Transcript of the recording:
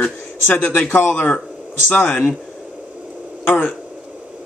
Said that they call their son, or.